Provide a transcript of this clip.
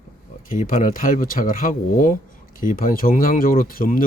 계기판을 탈부착을 하고 계기판이 정상적으로 점등.